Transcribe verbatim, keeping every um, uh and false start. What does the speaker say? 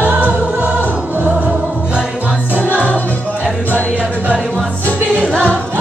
Oh, oh, oh. Everybody wants to love. Everybody, everybody wants to be loved.